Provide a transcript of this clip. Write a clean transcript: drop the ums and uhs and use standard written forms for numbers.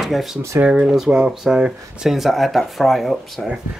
To go for some cereal as well, so seeing as I had that fry up, so.